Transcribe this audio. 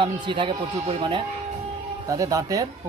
Vitamin C থাকে প্রচুর পরিমাণে, তাতে দাঁতের।